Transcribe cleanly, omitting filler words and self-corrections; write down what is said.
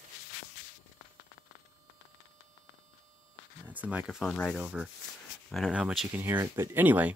That's the microphone right over. I don't know how much you can hear it, but anyway.